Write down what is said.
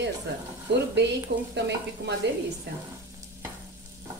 Por bacon, que também fica uma delícia.